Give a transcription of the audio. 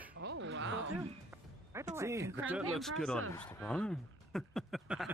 Oh, wow. Will do. Right away. See, the dirt looks good on you, Stefano.